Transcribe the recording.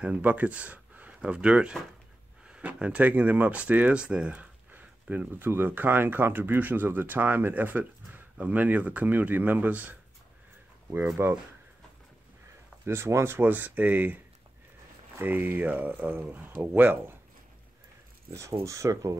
And buckets of dirt and taking them upstairs. They've been through the kind contributions of the time and effort of many of the community members. We're about, this once was a well. This whole circle.